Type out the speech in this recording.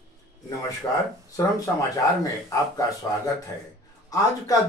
नमस्कार, श्रम समाचार में आपका स्वागत है। आज का।